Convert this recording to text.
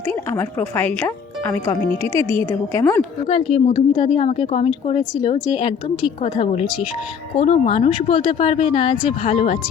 আমার প্রোফাইলটা আমি কমিউনিটিতে দিয়ে দেবো, কেমন? তো কালকে মধুমিতা দি আমাকে কমেন্ট করেছিল যে একদম ঠিক কথা বলেছিস, কোনো মানুষ বলতে পারবে না যে ভালো আছি।